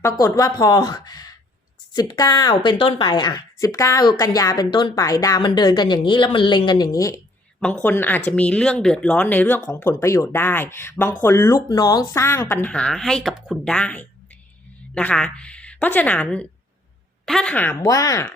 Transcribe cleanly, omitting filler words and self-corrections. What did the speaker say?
ปรากฏว่าพอ 19เป็นต้นไปอ่ะ19กันยาเป็นต้นไป ดาวมันเดินกันอย่างนี้ แล้วมันเล็งกันอย่างนี้ บางคนอาจจะมีเรื่องเดือดร้อนในเรื่องของผลประโยชน์ได้ บางคนลูกน้องสร้างปัญหาให้กับคุณได้ นะคะ เพราะฉะนั้น ถ้าถามว่า